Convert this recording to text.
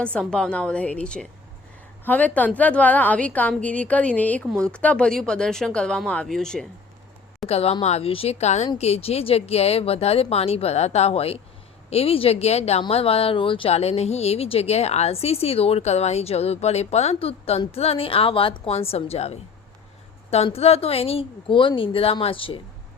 સંભાવનાઓ રહેલી છે. હવે તંત્ર દ્વારા આવી કામગીરી કરીને એક મૂર્ખતાભર્યું પ્રદર્શન કરવામાં આવ્યું છે, કારણ કે જે જગ્યાએ વધારે પાણી ભરાતા હોય એવી જગ્યાએ ડામરવાળા રોડ ચાલે નહીં, એવી જગ્યાએ આરસીસી રોડ કરવાની જરૂર પડે. પરંતુ તંત્રને આ વાત કોણ સમજાવે? તંત્ર તો એની ઘોર નિંદ્રામાં છે.